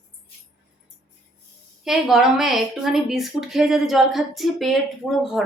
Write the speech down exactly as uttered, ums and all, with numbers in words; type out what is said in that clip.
এই গরমে একটুখানি বিস্কুট খেয়ে যদি জল খাচ্ছি, পেট পুরো ভর।